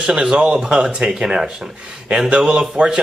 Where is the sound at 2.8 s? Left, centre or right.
Right.